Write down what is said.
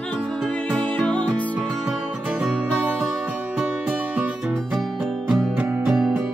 Remember it all too well.